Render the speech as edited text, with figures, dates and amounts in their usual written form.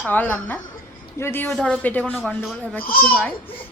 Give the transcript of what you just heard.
খাওয়ালাম না, যদিও ধরো পেটে কোনো গন্ডগোল হয় বা কিছু হয়।